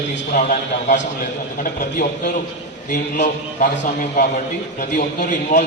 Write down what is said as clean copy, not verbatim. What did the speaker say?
తీసుకురావడానికి అవకాశం లేదు. ఎందుకంటే ప్రతి ఒక్కరు దీంట్లో భాగస్వామ్యం కాబట్టి ప్రతి ఒక్కరు ఇన్వాల్వ్.